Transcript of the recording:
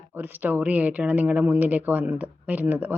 ഒരു സ്റ്റോറി ആയിട്ടാണ് നിങ്ങളുടെ മുന്നിലേക്ക് വരുന്നത്.